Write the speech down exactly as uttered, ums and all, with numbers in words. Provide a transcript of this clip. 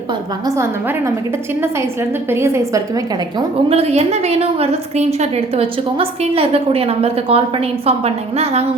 எதிர்பார்ப்பாங்க. ஸோ அந்த மாதிரி நம்மக்கிட்ட சின்ன சைஸ்லேருந்து பெரிய சைஸ் வரைக்குமே கிடைக்கும். உங்களுக்கு என்ன வேணுங்கிறத ஸ்க்ரீன்ஷாட் எடுத்து வச்சுக்கோங்க. ஸ்க்ரீனில் இருக்கக்கூடிய நம்பருக்கு கால் பண்ணி இன்ஃபார்ம் பண்ணிங்கன்னா நாங்கள்.